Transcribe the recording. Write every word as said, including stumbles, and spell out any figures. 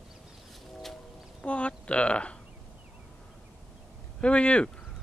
What the? Who are you?